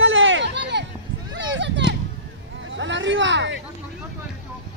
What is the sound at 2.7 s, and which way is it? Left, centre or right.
Hubbub, right.